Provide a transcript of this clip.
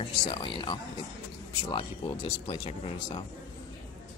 So, you know, I'm sure a lot of people will just play checkers, so.